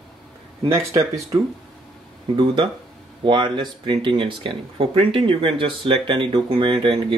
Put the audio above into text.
Next step is to do the wireless printing and scanning. For printing, you can just select any document and give